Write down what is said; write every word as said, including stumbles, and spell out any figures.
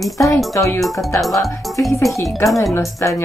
見たいという方はぜひぜひ画面の下に。